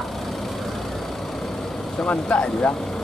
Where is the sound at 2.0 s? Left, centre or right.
Left.